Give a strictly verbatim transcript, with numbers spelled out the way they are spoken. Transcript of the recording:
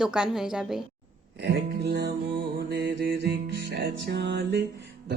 দোকান হয়ে যাবে। একলা মনের রিক্সা চলে।